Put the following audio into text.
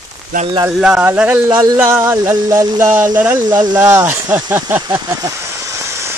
La la la la la la la la la la la la.